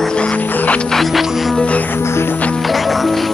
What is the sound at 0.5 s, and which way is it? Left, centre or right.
Music, left.